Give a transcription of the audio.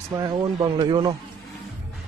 It's my own bungalow, you know.